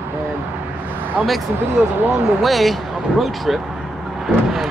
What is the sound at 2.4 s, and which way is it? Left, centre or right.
Speech, centre.